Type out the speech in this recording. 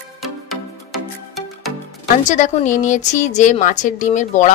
লাঞ্চে দেখো নিয়ে নিয়েছি যে মাছের ডিমের বড়া।